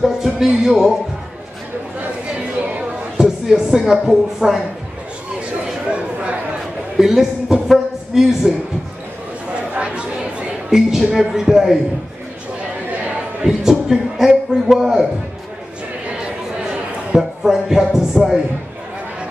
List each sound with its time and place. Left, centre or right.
0.0 s speech: centre
3.2 s a sound: centre
4.0 s speech: centre
5.9 s chatter: right
7.0 s a man's voice: centre
7.6 s a sound: centre
9.8 s chatter: right
10.7 s speech: centre
13.0 s a sound: centre
14.8 s speech: centre
17.1 s speech: centre